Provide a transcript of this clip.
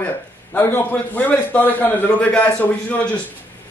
Now we're gonna put it, we already started kind of a little bit, guys, so we're just gonna just